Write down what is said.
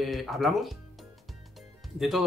Hablamos de todo.